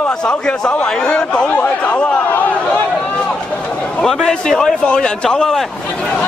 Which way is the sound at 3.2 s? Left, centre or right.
Centre.